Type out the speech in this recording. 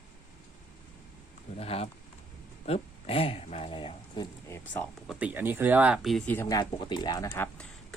ดูนะครับ ปึ๊บแอบมาแล้วขึ้น F2 ปกติ อันนี้เขาเรียกว่า PTT ทำงานปกติแล้วนะครับ